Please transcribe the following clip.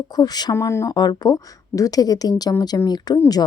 খুব সামান্য অল্প 2 থেকে 3 চামচ আমি একটু জল।